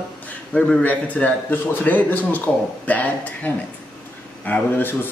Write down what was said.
We're gonna be reacting to that. This one today. This one's called Badtanic. All right, we're gonna see what's